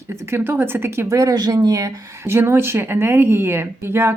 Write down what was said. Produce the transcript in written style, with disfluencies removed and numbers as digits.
Крім того, це такі виражені жіночі енергії. Я